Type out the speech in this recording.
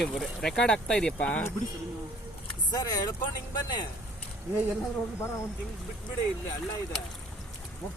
Record ಆಗ್ತಾ ಇದೆಯಪ್ಪ. Sir, ಎಳ್ಕೊಂಡು ಹಿಂಗ್ ಬನ್ನಿ. ಎಲ್ಲಾದ್ರೂ ಹೋಗಿ ಬರ. ಹಿಂಗ್ ಬಿಟ್ಬಿಡಿ, ಇಲ್ಲಿ ಹಳ್ಳ ಇದೆ.